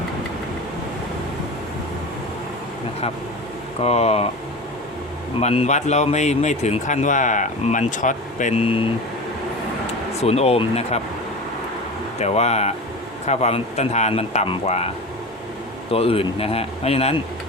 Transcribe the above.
นะครับ ก็ มันวัดแล้วไม่ถึงขั้นว่ามันช็อตเป็น0โอห์มนะครับ แต่ว่าค่าความต้านทานมันต่ำกว่า ตัวอื่นนะฮะ เพราะฉะนั้น